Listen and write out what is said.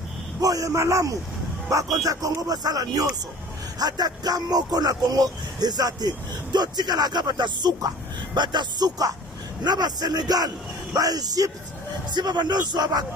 Boye malamu, bakonzi ya Kongo bosala nyonso, ata ka moko na Kongo eza te. Totikalaka batasuka, batasuka na Basenegal, Baegypte, si babanda ozwa.